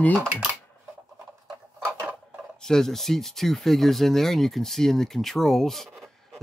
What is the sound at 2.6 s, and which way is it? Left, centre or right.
Speech, centre.